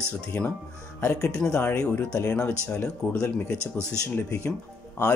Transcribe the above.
ശ്രദ്ധിക്കണം. അരക്കെട്ടിന് താഴെ ഒരു തലയണ വെച്ചാൽ കൂടുതൽ മികച്ച പൊസിഷൻ ലഭിക്കും.